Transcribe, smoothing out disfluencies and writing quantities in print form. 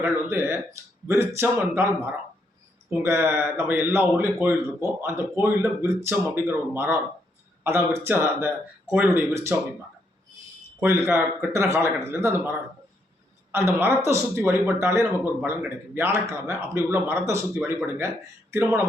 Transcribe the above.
வந்து விருட்சம் என்றால் மரம். நம்ம எல்லா ஊர்லேயும் கோயில் இருக்கும். அந்த கோயிலில் விருட்சம் அப்படிங்கிற ஒரு மரம் இருக்கும். அதான் விருட்சம், அந்த கோயிலுடைய விருட்சம் அப்படிம்பாங்க. கோயில் கட்டின காலகட்டத்திலேருந்து அந்த மரம் இருக்கும். அந்த மரத்தை சுற்றி வழிபட்டாலே நமக்கு ஒரு பலன் கிடைக்கும். வியாழக்கிழமை அப்படி உள்ள மரத்தை சுற்றி வழிபடுங்க. திருமணம்.